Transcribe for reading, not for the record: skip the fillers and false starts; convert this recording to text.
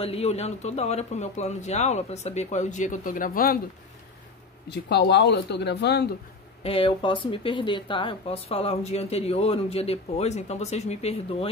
Ali olhando toda hora pro meu plano de aula para saber qual é o dia que eu tô gravando, de qual aula eu tô gravando, eu posso me perder, tá? Eu posso falar um dia anterior, um dia depois, então vocês me perdoem.